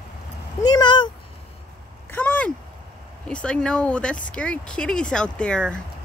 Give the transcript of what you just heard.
Nemo, come on. He's like, no, that's scary kitties out there.